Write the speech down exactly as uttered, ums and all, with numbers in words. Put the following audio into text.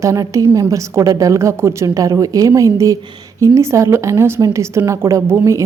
తన team members కూడా డల్గా కూర్చుంటారు. ఏమైంది, ఇన్నిసార్లు అనౌన్స్మెంట్ ఇస్తున్నా కూడా భూమి.